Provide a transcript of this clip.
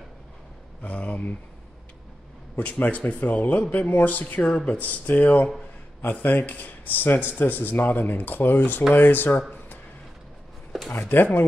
Which makes me feel a little bit more secure, but still, I think since this is not an enclosed laser, I definitely